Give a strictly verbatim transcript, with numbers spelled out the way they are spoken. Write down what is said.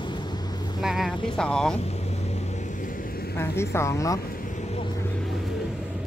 นาที่สอง นาที่สองเนาะ